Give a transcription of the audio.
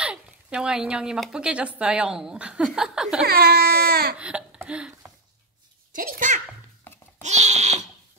영화 인형이 막 뿌개졌어요. 저리 가!